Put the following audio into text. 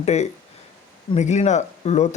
ఉంటే మిగిలిన లోత.